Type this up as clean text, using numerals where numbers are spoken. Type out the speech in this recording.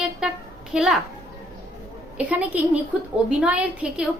একটা খেলা? এখানে কি নিখুঁত অভিনয়ের থেকেও